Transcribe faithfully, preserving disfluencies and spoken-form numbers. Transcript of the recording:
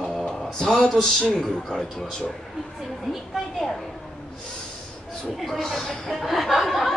サードシングルからいきましょう。すいません、一回手あげる。そうか。